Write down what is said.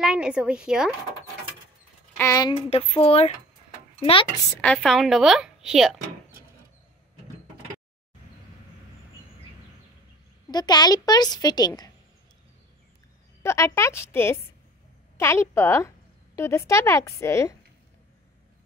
Line is over here and the four nuts are found over here. The calipers fitting. To attach this caliper to the stub axle,